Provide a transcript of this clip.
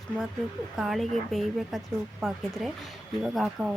ಅಕಸ್ಮಾತ್ ನೀವು ಕಾಳಿಗೆ ಬೇಯಬೇಕಾದ್ರೆ ಉಪ್ಪು ಹಾಕಿದರೆ ಇವಾಗ ಹಾಕೋ.